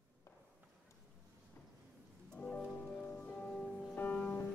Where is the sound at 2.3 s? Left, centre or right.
Centre.